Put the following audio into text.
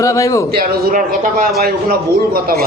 পাইবো? 13 জোড়ার কথা কয় ভাই, ওগুলো ভুল কথা ভাই।